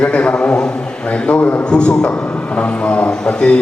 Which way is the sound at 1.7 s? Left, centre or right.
Centre.